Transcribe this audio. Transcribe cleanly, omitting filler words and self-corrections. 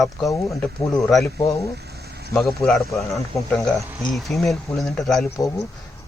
కావు, అంటే పూలు రాలిపోవు, మగ పూలు ఆడపూలు అనుకుంటాంగా. ఈ ఫీమేల్ పూలు ఏంటంటే రాలిపోవు.